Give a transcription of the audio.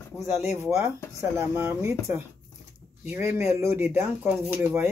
Vous allez voir, c'est la marmite. Je vais mettre l'eau dedans, comme vous le voyez.